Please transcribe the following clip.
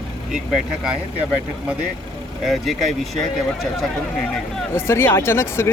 एक बैठक आहे, त्या बैठकमध्ये जे काही विषय आहे त्यावर चर्चा करून निर्णय घेण्यात. सर, ही अचानक सगळी.